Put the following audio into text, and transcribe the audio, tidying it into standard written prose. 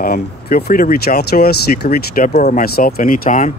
Feel free to reach out to us. You can reach Deborah or myself anytime.